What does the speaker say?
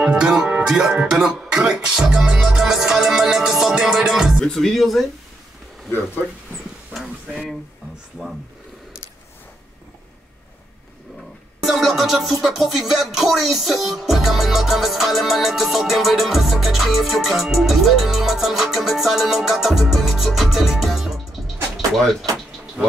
Denim, Dia, Denim, König. Willst du Video sehen? Ja, zack. Aslan. Am Block anstatt Fußballprofi werden, Codein sippen. Welcome in Nordrhein-Westfalen, man nennt es auch den wilden Westen, catch me if you can. Ich werde niemals am Rücken bezahlen und Gott, dafür bin ich zu intelligent. Wild.